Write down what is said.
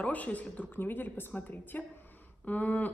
Хороший, если вдруг не видели, посмотрите.